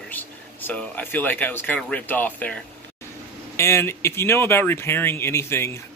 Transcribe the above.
So I feel like I was kind of ripped off there. And if you know about repairing anything,